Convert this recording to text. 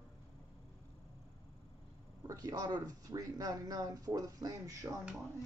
Rookie auto to 399 for the Flames, Sean Monahan.